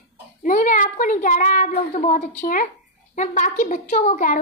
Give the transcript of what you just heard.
नहीं, मैं आपको नहीं कह रहा, आप लोग तो बहुत अच्छे हैं, मैं बाकी बच्चों को कह रहा हूँ।